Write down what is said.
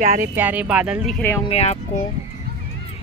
प्यारे प्यारे बादल दिख रहे होंगे आपको।